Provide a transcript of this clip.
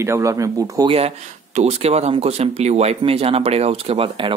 TWR में boot हो गया है। तो उसके बाद हमको सिंपली वाइप में जाना पड़ेगा, उसके बाद।